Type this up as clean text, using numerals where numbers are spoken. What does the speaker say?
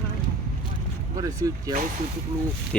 บ่ได้ซื้อแจ๋วซื้อตุกลูก